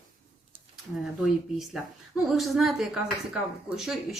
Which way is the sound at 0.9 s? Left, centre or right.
Centre.